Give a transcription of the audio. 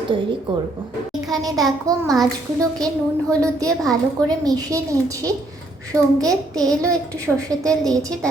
তৈরি করব। এখানে দেখো মাছগুলোকে নুন হলুদ দিয়ে ভালো করে মিশিয়ে নিয়েছি, সঙ্গে তেলও একটু সর্ষের তেল দিয়েছি।